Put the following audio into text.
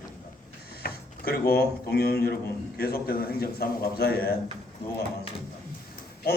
그리고 동료 여러분, 계속되는 행정사무감사에 노고가 많습니다.